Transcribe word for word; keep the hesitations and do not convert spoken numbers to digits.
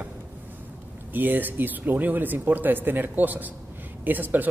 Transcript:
Y, es, y lo único que les importa es tener cosas. Esas personas